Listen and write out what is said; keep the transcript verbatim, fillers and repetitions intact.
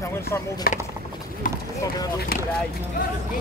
I'm gonna start moving.